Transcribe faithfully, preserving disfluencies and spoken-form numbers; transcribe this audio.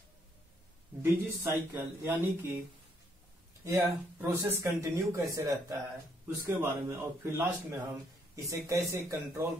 Disease cycle यानी कि यह प्रोसेस कंटिन्यू कैसे रहता है उसके बारे में, और फिर लास्ट में हम इसे कैसे कंट्रोल।